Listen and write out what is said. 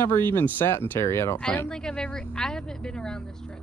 Never even sat in Terry, I don't think. I don't think I've ever, I haven't been around this truck.